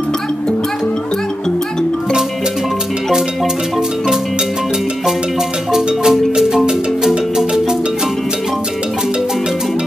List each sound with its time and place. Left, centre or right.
5.7 s marimba: centre